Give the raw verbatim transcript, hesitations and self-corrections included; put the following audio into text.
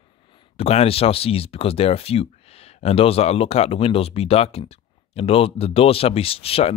The grinders shall cease, because there are few, and those that look out the windows be darkened, and those, the doors shall be shut.